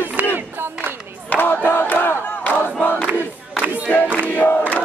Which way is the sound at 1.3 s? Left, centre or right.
Left.